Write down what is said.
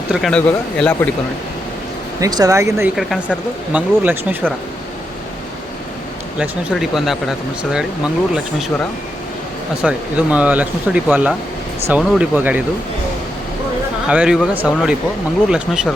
ಉತ್ತರ ಕನ್ನಡ ವಿಭಾಗ ಯಲ್ಲಾಪುರ ಡಿಪೋ ನೋಡಿ. ನೆಕ್ಸ್ಟ್ ಅದಾಗಿಂದ ಈ ಕಡೆ ಕಾಣಿಸ್ತಾ ಇರೋದು ಮಂಗಳೂರು ಲಕ್ಷ್ಮೇಶ್ವರ, ಲಕ್ಷ್ಮೇಶ್ವರ ಡಿಪೋ ಅಂತ ಆಪರೇಟ್ ಆಗ್ತದೆ ಗಾಡಿ. ಮಂಗಳೂರು ಲಕ್ಷ್ಮೇಶ್ವರ, ಸಾರಿ, ಇದು ಲಕ್ಷ್ಮೇಶ್ವರ ಡಿಪೋ ಅಲ್ಲ, ಸವಣೂರು ಡಿಪೋ ಗಾಡಿ ಇದು. ಹಾವೇರಿ ವಿಭಾಗ ಸವಣೂರು ಡಿಪೋ, ಮಂಗಳೂರು ಲಕ್ಷ್ಮೇಶ್ವರ.